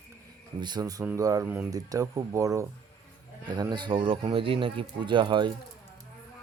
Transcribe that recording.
ভীষণ সুন্দর, আর মন্দিরটাও খুব বড়। এখানে সব রকমেরই নাকি পূজা হয়।